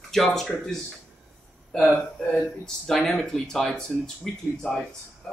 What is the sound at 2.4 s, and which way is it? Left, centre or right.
Speech, centre.